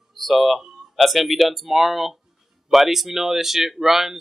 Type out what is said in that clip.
So that's gonna be done tomorrow. But at least we know this shit runs.